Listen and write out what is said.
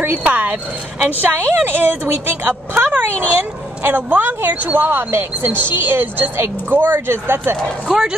35. And Cheyenne is, we think, a Pomeranian and a long-haired Chihuahua mix, and she is just a gorgeous, that's a gorgeous